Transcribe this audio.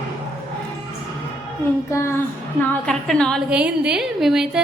ఇంకా కరెక్ట్ 4 అయింది. మేమైతే.